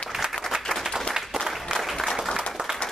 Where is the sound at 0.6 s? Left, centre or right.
Centre.